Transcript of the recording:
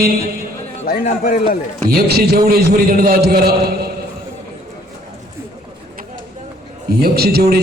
Line umpire ಇಲ್ಲ ಅಲ್ಲಿ. ಯಕ್ಷಿ ಚೌಡೇಶ್ವರಿ ತಂಡದ ಆಟಗಾರ ಯಕ್ಷಿ.